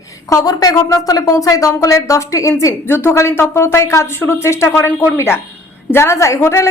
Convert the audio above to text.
খবর পেয়ে ঘটনাস্থলে পৌঁছায় দমকলের 10টি ইঞ্জিন। যুদ্ধকালীন তৎপরতায় কাজ শুরুর চেষ্টা করেন কর্মীরা। জানা যায়, হোটেল।